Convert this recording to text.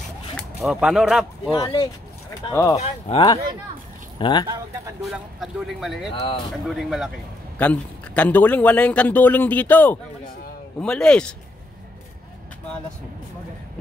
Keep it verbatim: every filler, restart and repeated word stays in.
Oh, paano rap? Oh. Oh, ha? Ha? Tawag na kandulang, kanduling maliit, kanduling malaki. Kan kanduling, wala yung kanduling dito. Umalis. Malas.